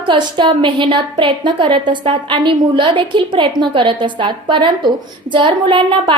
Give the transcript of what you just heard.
कष्ट, मेहनत, प्रयत्न करत असतात आणि मुलं देखील प्रयत्न करत असतात, परंतु जर मुलांना